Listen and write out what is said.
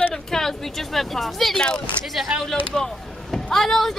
Load of cows we just went past. Now there's a whole load more. I know.